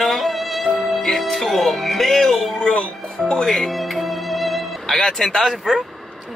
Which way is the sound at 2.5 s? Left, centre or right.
Left.